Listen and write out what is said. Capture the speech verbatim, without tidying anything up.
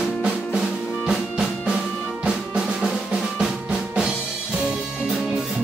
(no speech)